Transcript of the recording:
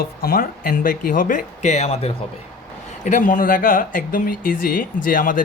আমার N by কি হবে? কে আমাদের হবে। এটা মনে রাখা একদমই ইজি যে আমাদের।